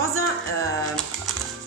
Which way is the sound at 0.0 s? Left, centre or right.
Right.